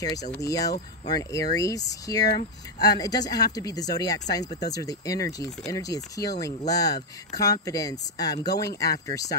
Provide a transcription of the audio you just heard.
A Leo or an Aries here. It doesn't have to be the zodiac signs, but those are the energies. The energy is healing, love, confidence, going after something.